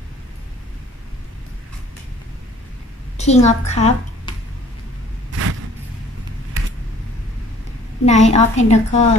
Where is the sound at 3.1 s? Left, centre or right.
Centre.